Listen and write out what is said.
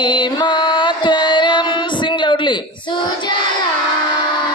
Mataram. Sing loudly. Sujala.